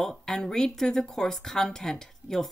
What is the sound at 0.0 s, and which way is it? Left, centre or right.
Speech, centre.